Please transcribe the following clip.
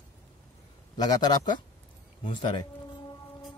लगातार आपका भूनता रहे।